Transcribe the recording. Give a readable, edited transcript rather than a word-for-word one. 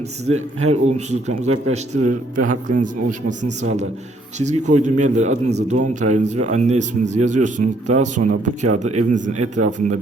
Sizi her olumsuzluktan uzaklaştırır ve haklarınızın oluşmasını sağlar. Çizgi koyduğum yerlere adınızı, doğum tarihinizi ve anne isminizi yazıyorsunuz. Daha sonra bu kağıdı evinizin etrafında